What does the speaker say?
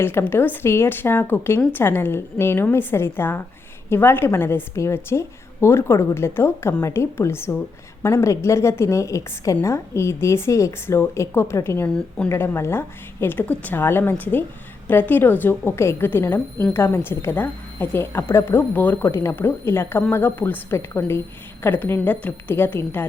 Welcome to Sriharsha cooking channel. నేను మీ సరిత. ఇవాల్టి మన రెసిపీ వచ్చి ఊరు కొడుగుడ్లతో కమ్మటి పులుసు. మనం రెగ్యులర్గా తినే ఎగ్స్ కన్నా ఈ దేశీ ఎగ్స్లో ఎక్కువ ప్రోటీన్ ఉండడం వల్ల హెల్త్కు చాలా మంచిది. ప్రతిరోజు ఒక ఎగ్ తినడం ఇంకా మంచిది కదా. అయితే అప్పుడప్పుడు బోర్ కొట్టినప్పుడు ఇలా కమ్మగా పులుసు పెట్టుకోండి, కడుపు నిండా తృప్తిగా తింటారు.